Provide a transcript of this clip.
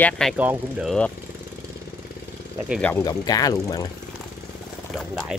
Giác hai con cũng được. Lấy cái gọng gọng cá luôn bạn. Gọng đại.